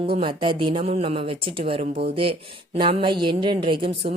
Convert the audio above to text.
குங்குமத்தை தினமும் நம்ம வச்சுட்டு வரும்போது நம்ம என்றென்றைக்கும்.